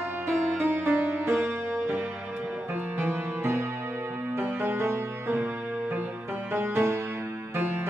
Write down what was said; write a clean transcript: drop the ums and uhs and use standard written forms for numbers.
(no speech)